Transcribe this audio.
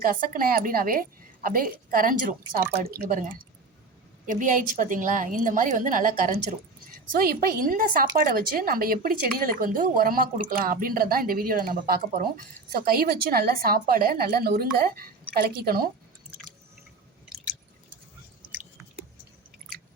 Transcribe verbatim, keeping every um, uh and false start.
கசக்குனேன் அப்படின்னாவே அப்படியே கரைஞ்சிரும் சாப்பாடு. இங்கே பாருங்கள் எப்படி ஆயிடுச்சு பார்த்தீங்களா? இந்த மாதிரி வந்து நல்லா கரைஞ்சிரும். ஸோ இப்போ இந்த சாப்பாடை வச்சு நம்ம எப்படி செடிகளுக்கு வந்து உரமாக கொடுக்கலாம் அப்படின்றதான் இந்த வீடியோவில் நம்ம பார்க்க போகிறோம். ஸோ கை வச்சு நல்லா சாப்பாடை நல்லா நொறுங்க கலக்கிக்கணும்.